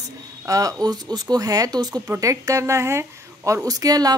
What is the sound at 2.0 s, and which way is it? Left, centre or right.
Speech, right.